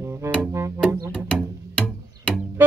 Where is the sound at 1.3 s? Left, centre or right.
Centre.